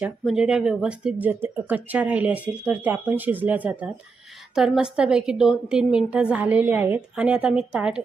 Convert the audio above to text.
म्हणजे त्या व्यवस्थित जर कच्च्या राहिल्या असतील तर त्या पण शिजल्या जातात. तर मस्तपैकी 2-3 मिनटं झालेली आहेत आणि आता मी ताट.